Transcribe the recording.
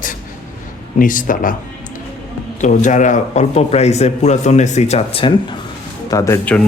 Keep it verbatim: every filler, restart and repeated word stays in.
নিচতলা। তো যারা অল্প প্রাইসে পুরাতন এসি চাচ্ছেন, তাদের জন্য।